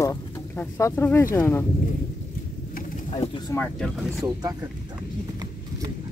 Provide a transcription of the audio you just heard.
Ó, tá só trovejando, ó. Aí eu trouxe o martelo pra me soltar, cara. Tá aqui.